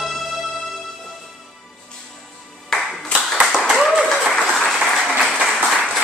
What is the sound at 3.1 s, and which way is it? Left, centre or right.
Clapping, centre.